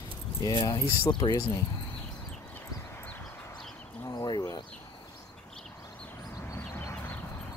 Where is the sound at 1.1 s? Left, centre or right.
Left.